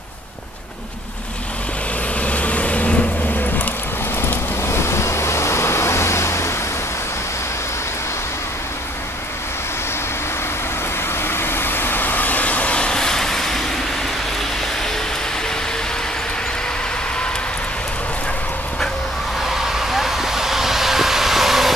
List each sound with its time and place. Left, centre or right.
2.2 s vehicle: left
4.2 s vehicle: left
11.1 s vehicle: left; by 13.7 s centre
19.4 s vehicle: centre